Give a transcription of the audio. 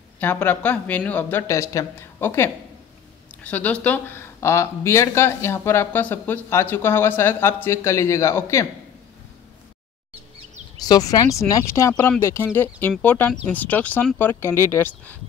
यहाँ पर आपका venue of the test है। ओके, सो दोस्तों बीएड का यहाँ पर आपका सब कुछ आ चुका होगा, शायद आप चेक कर लीजिएगा। Okay, so friends next यहाँ पर हम देखेंगे important instruction for candidates.